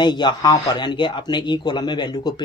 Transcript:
यहाँ पर यानी कि अपने ई कॉलम में वैल्यू को।